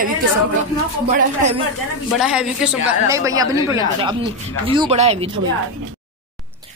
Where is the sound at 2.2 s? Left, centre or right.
Centre.